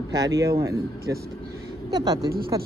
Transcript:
Patio and just look at that. They just got